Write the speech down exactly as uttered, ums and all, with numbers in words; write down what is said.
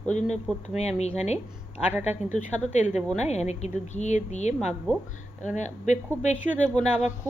ওই জন্য প্রথমে আমি এখানে আটাটা কিন্তু সাদা তেল দেবো না, এখানে কিন্তু ঘিয়ে দিয়ে মাখবো। এখানে খুব বেশিও দেবো না, আবার খুব।